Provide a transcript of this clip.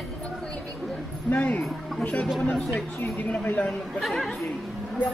Nay, masyado ka ng sexy. Hindi mo na kailangan magpa-sexy.